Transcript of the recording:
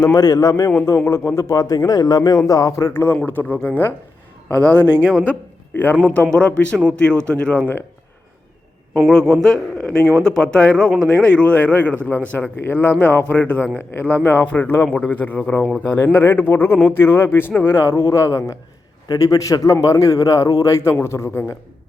இந்த மாதிரி எல்லாமே வந்து உங்களுக்கு வந்து பார்த்தீங்கன்னா எல்லாமே வந்து ஆஃப் ரேட்டில் தான் கொடுத்துட்ருக்கோங்க. அதாவது நீங்கள் வந்து 250 ரூபா பீஸு 125 ரூபாங்க. உங்களுக்கு வந்து நீங்கள் வந்து 10,000 ரூபா கொண்டு வந்தீங்கன்னா 20,000 ரூபாய்க்கு எடுத்துக்கலாங்க சரக்கு. எல்லாமே ஆஃப் ரேட்டு தாங்க. எல்லாமே ஆஃப் ரேட்டில் தான் போட்டு விற்றுட்ருக்குறோம் உங்களுக்கு. அதில் என்ன ரேட்டு போட்டிருக்கோம், 120 ரூபா பீஸ்னு வெறும் 60 ரூபா தாங்க. ரெடிமேட் ஷர்ட்லாம் பாருங்கள், இது வெறும் 60 ரூபாய்க்கு தான் கொடுத்துட்ருக்கோங்க.